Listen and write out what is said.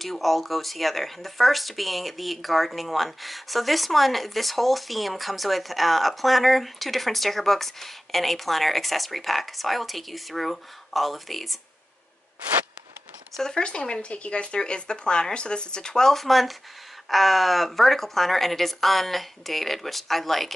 Do all go together. And the first being the gardening one. So this one, this whole theme comes with a planner, two different sticker books, and a planner accessory pack. So I will take you through all of these. So the first thing I'm going to take you guys through is the planner. So this is a 12-month vertical planner, and it is undated, which I like.